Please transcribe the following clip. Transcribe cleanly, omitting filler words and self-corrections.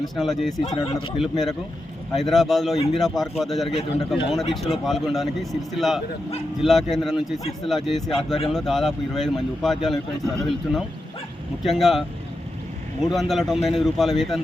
పెన్షనర్ల చేసి ఇచ్చినటువంటి పిలుపు మేరకు హైదరాబాద్లో ఇందిరా పార్క్ వద్ద జరిగేటువంటి ఒక మౌన దీక్షలో పాల్గొనడానికి సిరిసిల్ల జిల్లా కేంద్రం నుంచి సిరిసిల్ల జేఏసీ ఆధ్వర్యంలో దాదాపు 25 మంది ఉపాధ్యాయులు ఇక్కడి నుంచి తరలిస్తున్నాం. ముఖ్యంగా 398 రూపాయల వేతనం.